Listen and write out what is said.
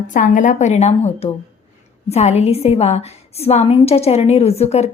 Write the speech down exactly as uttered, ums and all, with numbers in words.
चांगला परिणाम होतो. झालेली सेवा स्वामींच्या चरणी रुजू कर.